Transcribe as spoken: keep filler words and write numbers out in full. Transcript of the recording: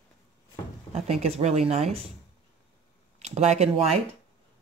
I think it's really nice. Black and white.